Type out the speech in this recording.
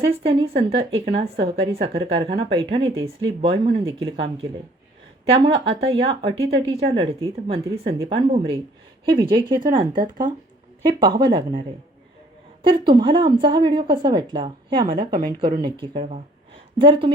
तसेच त्यांनी संत एकनाथ सहकारी साखर कारखाना पैठण येथे स्लिप बॉय म्हणून देखील काम केले. त्यामुळं आता या अटीतटीच्या लढतीत मंत्री संदीपान भुमरे हे विजय खेचून आणतात का, हे पाहावं लागणार आहे. तर तुम्हाला आमचा हा व्हिडिओ कसा वाटला हे आम्हाला कमेंट करून नक्की कळवा. जर तुम्ही